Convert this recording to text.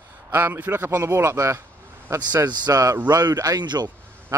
If you look up on the wall up there, that says Road Angel.